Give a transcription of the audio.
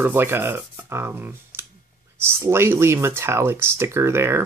Sort of like a slightly metallic sticker there.